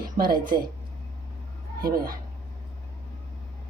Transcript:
भरायचं आहे. हे बघा.